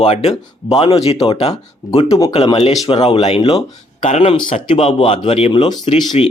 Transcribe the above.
ward Bhanoji తోట గొట్టుముక్కల మల్లేశ్వరరావు లైన్లో కరణం సత్యబాబు ఆధ్వర్యంలో శ్రీ శ్రీ